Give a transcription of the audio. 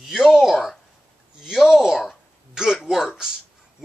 Your good works.